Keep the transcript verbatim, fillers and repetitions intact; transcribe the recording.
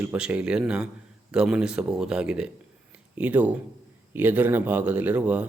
ಶಿಲ್ಪ ಶೈಲಿಯನ್ನ ಗಮನಿಸಬಹುದಾಗಿದೆ. ಇದು ಎದುರಿನ ಭಾಗದಲ್ಲಿರುವ.